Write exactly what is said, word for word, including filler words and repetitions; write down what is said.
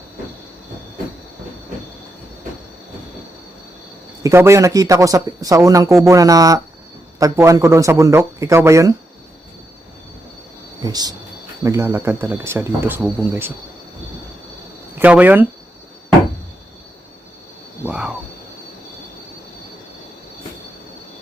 Ikaw ba yung nakita ko sa, sa unang kubo na natagpuan ko doon sa bundok? Ikaw ba yun? Yes. Naglalakad talaga siya dito sa bubong, guys. Oh. Ikaw ba yun? Wow.